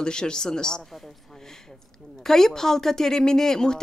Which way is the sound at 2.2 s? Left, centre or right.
Centre.